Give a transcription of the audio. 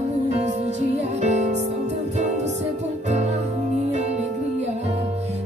Luz do dia, estão tentando sepultar minha alegria.